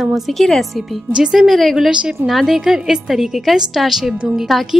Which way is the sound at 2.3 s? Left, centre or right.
Centre.